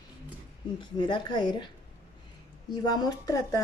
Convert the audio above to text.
Imprimir a caer y vamos tratando.